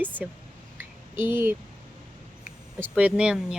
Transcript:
І ось поєднання.